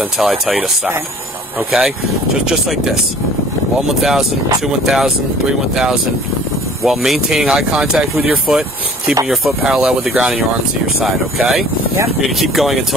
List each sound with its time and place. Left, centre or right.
0.2 s speech: centre
2.4 s speech: centre
4.0 s speech: centre
6.8 s speech: centre